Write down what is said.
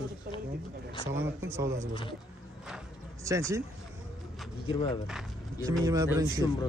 Salomatmi? Savdosi bo'lsin. Nechanchi yil? 21. 2021 yil.